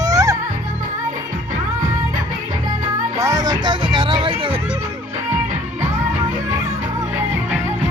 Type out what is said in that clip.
బాగా దొక్కకు, ఖరాబ్ అవుతుంది.